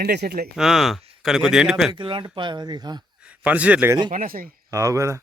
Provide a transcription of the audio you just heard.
ఎండే చెట్లే. కానీ కొద్దిగా ఎండిపోయింది. కిలో అంటే పనస చెట్లే కదా. పనస. అవు కదా.